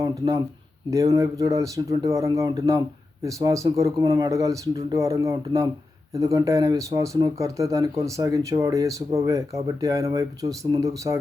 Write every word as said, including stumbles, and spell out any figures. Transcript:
ఉంటున్నాం. దేవుని వైపు చూడాల్సినటువంటి వారంగా ఉంటున్నాం. విశ్వాసం కొరకు మనం అడగాల్సినటువంటి వారంగా ఉంటున్నాం. ఎందుకంటే ఆయన విశ్వాసము కర్త, దాన్ని కొనసాగించేవాడు యేసు ప్రభువే. కాబట్టి ఆయన వైపు చూస్తూ ముందుకు సాగ.